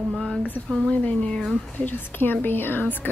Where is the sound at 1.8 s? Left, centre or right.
Left.